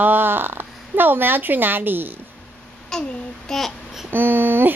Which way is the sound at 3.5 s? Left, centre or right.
Centre.